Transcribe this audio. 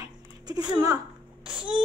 这个是什么？